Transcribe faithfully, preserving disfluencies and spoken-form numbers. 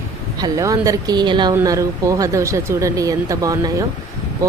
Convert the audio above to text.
Hello అందరికీ, ఎలా ఉన్నారు? పోహ దోశ చూడండి ఎంత బాగున్నాయో.